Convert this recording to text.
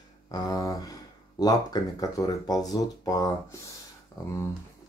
Лапками, которые ползут по